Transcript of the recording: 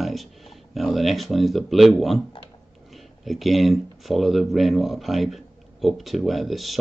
Now the next one is the blue one. Again, follow the rainwater pipe up to where the